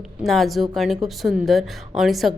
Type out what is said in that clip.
नाजूक आणि खूप सुंदर आणि.